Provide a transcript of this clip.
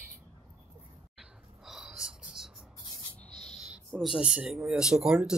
What was I saying? Oh yeah, so according to